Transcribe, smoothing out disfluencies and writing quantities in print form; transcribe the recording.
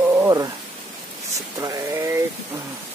Strike.